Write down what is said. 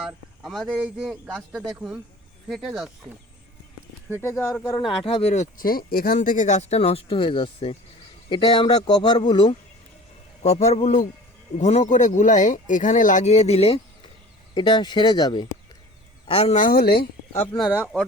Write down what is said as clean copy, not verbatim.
আর আমাদের এই যে গাছটা দেখুন ফেটে যাচ্ছে, ফেটে যাওয়ার কারণে আঠা বেরোচ্ছে, এখান থেকে গাছটা নষ্ট হয়ে যাচ্ছে। এটাই আমরা কপার ব্লু ঘন করে গুলায় এখানে লাগিয়ে দিলে এটা সেরে যাবে। আর না হলে আপনারা।